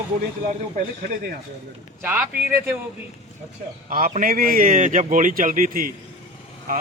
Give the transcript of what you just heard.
गोलियां चला रहे थे, वो पहले खड़े थे यहाँ पे ऑलरेडी? चाय पी रहे थे वो भी। अच्छा। आपने भी जब गोली चल रही थी।